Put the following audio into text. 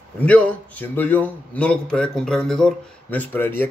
Yo, siendo yo, no lo compraría con un revendedor. Me esperaría.